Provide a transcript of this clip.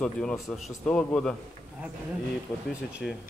1996 года и по